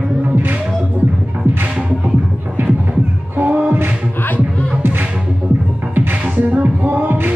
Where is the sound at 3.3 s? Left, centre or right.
Right.